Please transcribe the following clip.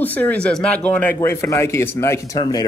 Series that's not going that great for Nike is the Nike Terminator.